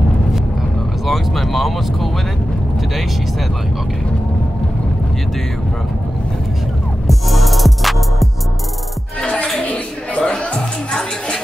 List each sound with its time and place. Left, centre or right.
1.0 s speech: centre
7.1 s music: centre
9.4 s music: left